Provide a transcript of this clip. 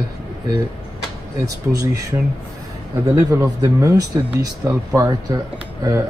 its position at the level of the most distal part.